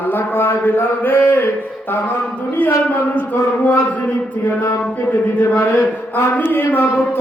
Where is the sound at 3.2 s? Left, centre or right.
Left.